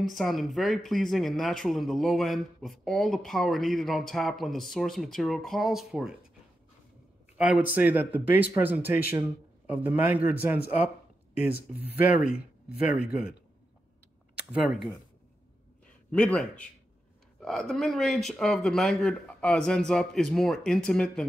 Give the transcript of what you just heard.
Sounding very pleasing and natural in the low end with all the power needed on tap when the source material calls for it. I would say that the bass presentation of the Mangird Xenns Up is very, very good. Very good. Mid-range. The mid-range of the Mangird Xenns Up is more intimate than